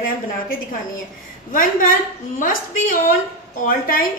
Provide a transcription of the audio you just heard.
बना के दिखानी है। One bulb must be on all time.